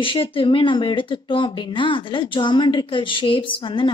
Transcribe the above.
விஷயத்தையுமே நம்ம எடுத்துக்கிட்டோம் அப்படின்னா அதில் ஜாமெண்ட்ரிக்கல் ஷேப்ஸ் வந்து.